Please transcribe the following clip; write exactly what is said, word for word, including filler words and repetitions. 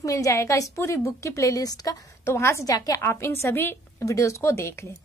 मिल जाएगा इस पूरी बुक की प्लेलिस्ट का, तो वहां से जाके आप इन सभी वीडियोस को देख लें।